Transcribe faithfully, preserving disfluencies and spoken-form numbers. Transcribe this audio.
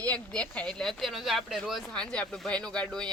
એક દેખાય. એટલે અત્યારનો જો આપણે રોજ સાંજે આપણે ભાઈનું ગાડું અહીંયા.